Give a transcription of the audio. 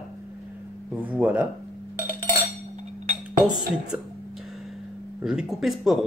Voilà. Ensuite, je vais couper ce poivron.